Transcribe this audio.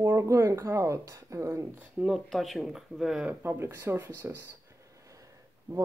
For going out and not touching the public surfaces.